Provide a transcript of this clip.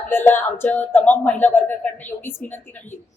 आपल्याला आमच्या तमाम महिला वर्गाकडनं एवढीच विनंती राहील.